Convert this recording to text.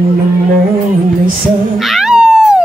The morning sun.